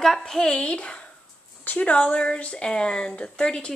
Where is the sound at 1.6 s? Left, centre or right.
Left.